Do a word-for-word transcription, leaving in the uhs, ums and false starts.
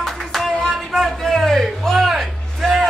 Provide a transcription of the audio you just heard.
Say happy birthday! One, two.